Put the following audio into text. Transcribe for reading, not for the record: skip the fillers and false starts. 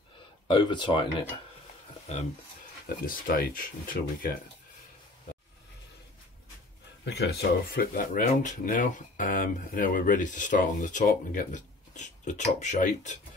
Over tighten it at this stage until we get. Okay, so I'll flip that round now. Now we're ready to start on the top and get the top shaped.